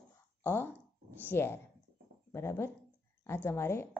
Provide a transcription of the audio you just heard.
a chair, બરાબર? આ તમારે.